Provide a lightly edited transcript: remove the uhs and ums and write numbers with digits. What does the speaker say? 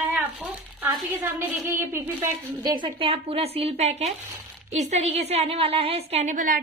है आपको। आप ही के सामने देखिए ये पीपी पैक देख सकते हैं आप, पूरा सील पैक है, इस तरीके से आने वाला है। स्कैनेबल।